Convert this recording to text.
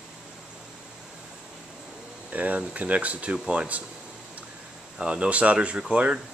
And connects the 2 points. No solders required.